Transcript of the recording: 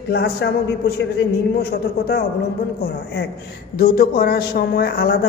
Glass সামগ্রী পরিষ্কার করতে নিম্ন সতর্কতা অবলম্বন করা। ১. ধৌত করার সময় আলাদা।